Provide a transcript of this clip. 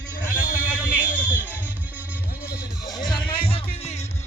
జాగ్రత్తగా ఆడండి.